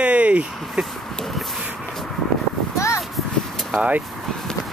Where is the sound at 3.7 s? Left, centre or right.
Right.